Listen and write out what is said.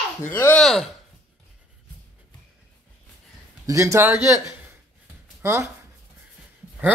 Yeah. You getting tired yet? Huh? Huh?